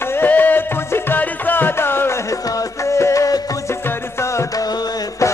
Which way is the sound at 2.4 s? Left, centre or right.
Left.